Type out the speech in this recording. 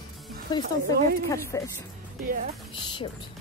Please don't say we have to catch fish. Yeah. Shoot.